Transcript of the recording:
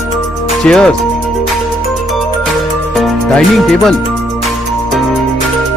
Chairs, dining table.